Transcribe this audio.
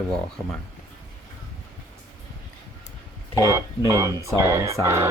Firewall เข้ามา Test 1 2 3